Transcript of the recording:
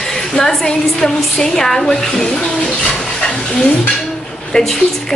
Nós ainda estamos sem água aqui e tá difícil ficar.